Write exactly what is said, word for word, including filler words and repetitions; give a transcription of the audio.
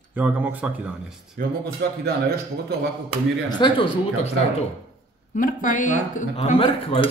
Ja ga mogu svaki dan jest. Ja mogu svaki dan, a još pogotovo ovako ko Mirjana. Šta je to žuto, šta je to? Mrkva i A mrkva, još.